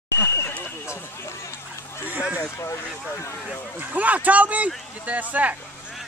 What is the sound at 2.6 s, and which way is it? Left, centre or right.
Speech, left.